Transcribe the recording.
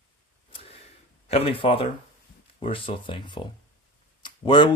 Heavenly Father, we're so thankful. Where